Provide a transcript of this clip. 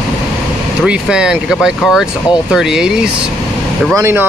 Three fan Gigabyte cards, all 3080s. They're running on